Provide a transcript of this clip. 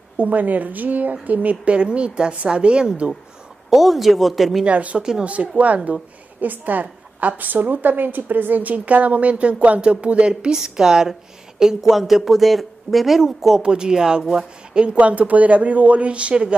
Uma energia que me permita, sabendo onde eu vou terminar, só que não sei quando, estar absolutamente presente em cada momento enquanto eu puder piscar, enquanto eu puder beber um copo de água, enquanto eu puder abrir o olho e enxergar.